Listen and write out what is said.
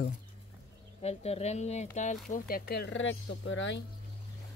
El terreno está el poste aquel recto, pero ahí.